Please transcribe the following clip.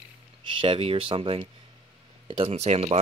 Chevy or something. It doesn't say on the bottom.